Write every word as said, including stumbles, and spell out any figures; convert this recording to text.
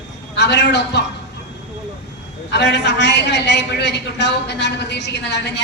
അവരോടൊപ്പം അവരുടെ സഹായങ്ങളെല്ലാം എപ്പോഴും എനിക്കുണ്ടാവും എന്നാണ് പ്രതീക്ഷിക്കുന്നത്. കാരണം ഞാൻ.